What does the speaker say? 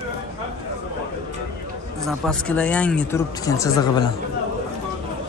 Zapaskalar yangi turibdi ekan chizig'i bilan.